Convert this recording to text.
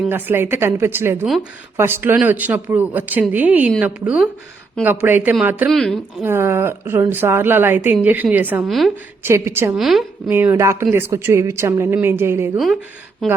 ఇంక అసలు అయితే కనిపించలేదు. ఫస్ట్లోనే వచ్చినప్పుడు వచ్చింది ఇన్నప్పుడు. ఇంక అప్పుడైతే మాత్రం 2 సార్లు అలా అయితే ఇంజెక్షన్ చేసాము, చేపించాము. మేము డాక్టర్ని తీసుకొచ్చి చేయించాములేండి, మేము చేయలేదు. ఇంకా.